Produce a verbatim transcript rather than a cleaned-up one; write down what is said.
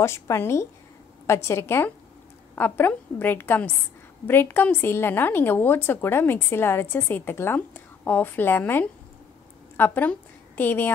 Wash பண்ணி வச்சுருக்கேன். அப்புறம் bread comes. Bread comes இல்லைன்னா நீங்கள் ஓட்ஸை கூட மிக்சியில் அரைச்சி சேர்த்துக்கலாம். ஆஃப் லெமன், அப்புறம் தேவையான.